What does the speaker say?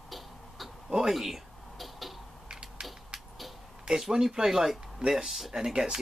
Oi! It's when you play like this and it gets